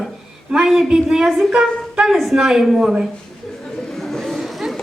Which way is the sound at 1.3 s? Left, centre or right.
Centre.